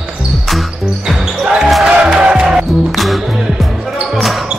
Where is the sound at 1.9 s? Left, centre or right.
Right.